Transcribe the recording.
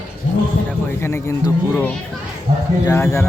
দেখো এখানে কিন্তু পুরো যারা যারা।